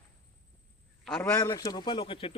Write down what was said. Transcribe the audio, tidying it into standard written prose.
66 లక్షల రూపాయలు ఒక చెట్టు.